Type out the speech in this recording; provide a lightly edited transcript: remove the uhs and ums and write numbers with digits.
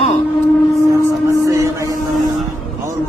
Sir, ಸಮಸ್ಯೆ ಏನಾಗೈತೆ ಅವ್ರು.